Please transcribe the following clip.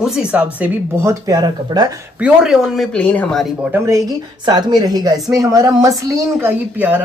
उस हिसाब से भी बहुत प्यारा कपड़ा है। प्योर रेयॉन में प्लेन हमारी बॉटम रहेगी, साथ में रहेगा इसमें हमारा मसलिन का ये प्यारा।